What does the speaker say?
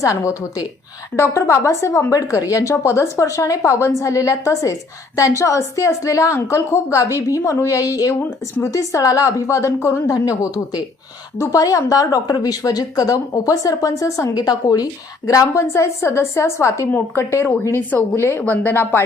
जाणवत होते. डॉक्टर बाबासाहेब आंबेडकर यांच्या पदस्पर्शाने पावन झालेल्या तसेच त्यांच्या अस्थी असलेल्या अंकलखोप गावी भीम अनुयायी येऊन स्मृतीस्थळाला अभिवादन करून धन्य होत होते. दुपारी आमदार डॉक्टर विश्वजित कदम, उपसरपंच संगीता कोळी, ग्रामपंचायत सदस्या स्वाती मोटकटे, रोहिणी चौगुले, वंदना.